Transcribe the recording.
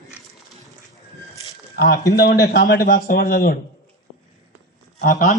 ఆ కింద ఉండే కామెంట్ బాక్స్ ఎవరు చదవడు. ఆ కామెంట్.